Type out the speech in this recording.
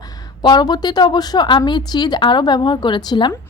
পরবর্তীতে অবশ্য আমি চিজ আরও ব্যবহার করেছিলাম।